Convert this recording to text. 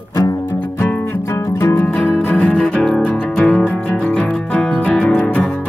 (no speech)